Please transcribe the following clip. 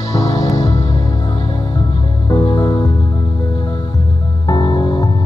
(no speech)